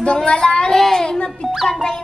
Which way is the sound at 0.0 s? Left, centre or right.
Left.